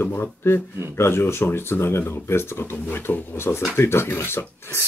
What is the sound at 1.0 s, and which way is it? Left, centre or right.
Speech, left.